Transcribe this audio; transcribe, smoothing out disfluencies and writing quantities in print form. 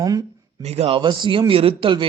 மிக அவசியம் இருத்தல்.